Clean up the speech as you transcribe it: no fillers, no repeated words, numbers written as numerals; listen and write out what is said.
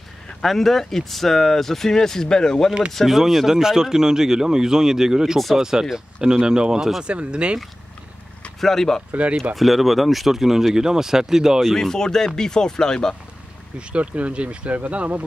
And it's the firmness is better. 117 117'den 3-4 gün önce geliyor ama 117'ye göre çok daha sert. En önemli avantaj. 117, the name? Flariba. Flariba. Flariba'dan 3-4 gün önce geliyor ama sertliği daha iyi bunun. 3-4 days before Flariba. 3-4 gün önceymiş Flariba'dan ama bu.